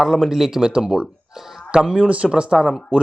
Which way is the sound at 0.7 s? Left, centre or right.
Centre.